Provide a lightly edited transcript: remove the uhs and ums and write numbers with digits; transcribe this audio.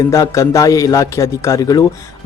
ಕಂದಾಯ ಇಲಾಖೆ ಅಧಿಕಾರಿಗಳು.